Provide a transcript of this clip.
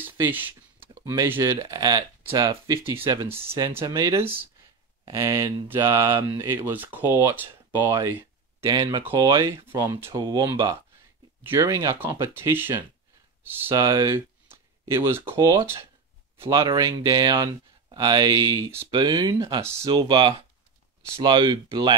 Fish measured at 57 centimeters, and it was caught by Dan McCoy from Toowoomba during a competition. So it was caught fluttering down a spoon, a silver slow